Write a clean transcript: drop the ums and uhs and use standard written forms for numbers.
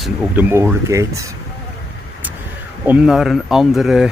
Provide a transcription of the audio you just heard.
Ook de mogelijkheid om naar een andere